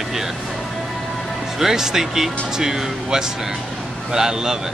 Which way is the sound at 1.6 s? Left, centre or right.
Centre.